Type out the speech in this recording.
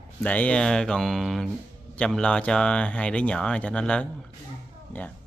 Để còn chăm lo cho hai đứa nhỏ này cho nó lớn. Dạ.